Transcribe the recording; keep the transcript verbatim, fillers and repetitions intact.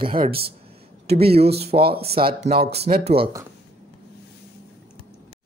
Megahertz to be used for SatNOGS network.